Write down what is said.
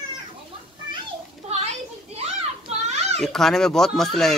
ये खाने में बहुत मस्त लगेगा।